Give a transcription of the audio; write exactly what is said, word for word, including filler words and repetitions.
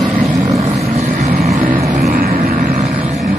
(no speech)